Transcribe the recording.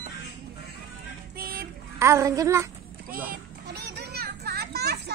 Pip. Ah, lah. Tadi itunya ke atas.